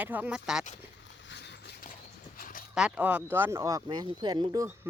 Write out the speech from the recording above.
ทองมาตัด ตัดออกย้อนออกแหมเพื่อนมึงดู